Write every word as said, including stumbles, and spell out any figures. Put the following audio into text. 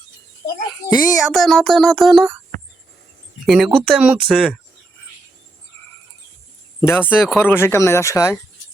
ই আতে না, আতে না, আতে না, এনে কুত্তায় মুতছে। দেওয়া খরগোশে কেমনে ঘাস খায়।